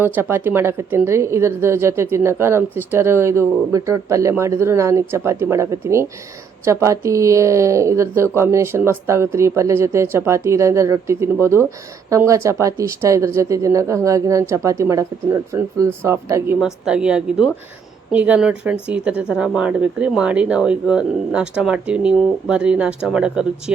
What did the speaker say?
ಚಪಾತಿ ಮಾಡಾಕತ್ತೀನಿ ರೀ. ಇದ್ರದ್ದು ಜೊತೆ ತಿನ್ನಕ್ಕೆ ನಮ್ಮ ಸಿಸ್ಟರ್ ಇದು ಬಿಟ್ರೋಟ್ ಪಲ್ಯ ಮಾಡಿದ್ರು, ನಾನು ಈಗ ಚಪಾತಿ ಮಾಡಾಕತ್ತೀನಿ. ಚಪಾತಿ ಇದ್ರದ್ದು ಕಾಂಬಿನೇಷನ್ ಮಸ್ತ್ ಆಗುತ್ತೆ ರೀ. ಪಲ್ಯ ಜೊತೆ ಚಪಾತಿ, ಇಲ್ಲಾಂದ್ರೆ ರೊಟ್ಟಿ ತಿನ್ಬೋದು. ನಮ್ಗೆ ಚಪಾತಿ ಇಷ್ಟ ಇದ್ರ ಜೊತೆ ತಿನ್ನೋಕೆ, ಹಾಗಾಗಿ ನಾನು ಚಪಾತಿ ಮಾಡಾಕತ್ತೀನಿ ನೋಡಿ ಫ್ರೆಂಡ್. ಫುಲ್ ಸಾಫ್ಟಾಗಿ ಮಸ್ತಾಗಿ ಆಗಿದ್ದು. ಈಗ ನೋಡಿ ಫ್ರೆಂಡ್ಸ್, ಈ ಥರ ಥರ ಮಾಡ್ಬೇಕು ರೀ. ಮಾಡಿ ನಾವು ಈಗ ನಾಷ್ಟ ಮಾಡ್ತೀವಿ. ನೀವು ಬರ್ರಿ ನಾಷ್ಟ ಮಾಡೋಕೆ ರುಚಿ.